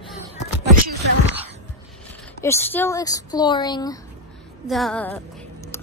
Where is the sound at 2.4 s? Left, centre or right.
Centre.